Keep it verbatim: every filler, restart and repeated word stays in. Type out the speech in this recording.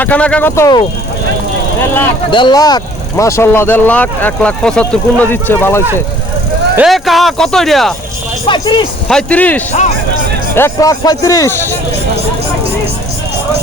নাকা নাকা কত? দেড় লাখ। মাশাল্লাহ, দেড় লাখ, এক লাখ পঁচাত্তর কোনটা দিচ্ছে, ভালো হয়েছে। এ কাহা কত এটা? পঁয়ত্রিশ, এক লাখ পঁয়ত্রিশ।